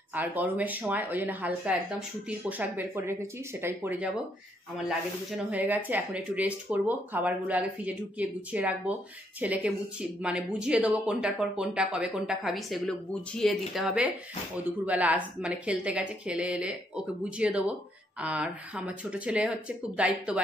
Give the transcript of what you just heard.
আর গরমের সময় ওই জন্য হালকা একদম সুতির পোশাক বের করে রেখেছি, সেটাই পরে যাব। আমার লাগেজ গুছানো হয়ে গেছে, এখন একটু রেস্ট করব। খাবারগুলো আগে ফ্রিজে ঢুকিয়ে গুছিয়ে রাখবো, ছেলেকে বুঝিয়ে দেবো কোনটার পর কোনটা, কবে কোনটা খাবি, সেগুলো বুঝিয়ে দিতে হবে। ও দুপুরবেলা খেলতে গেছে, খেলে এলে ওকে বুঝিয়ে দেবো। আর আমার ছোট ছেলে হচ্ছে খুব দায়িত্ববান।